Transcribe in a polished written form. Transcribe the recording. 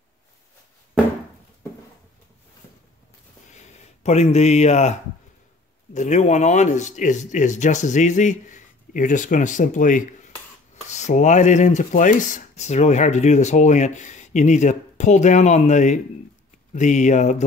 Putting the new one on is just as easy. You're just going to simply slide it into place. This is really hard to do this holding it. You need to pull down on the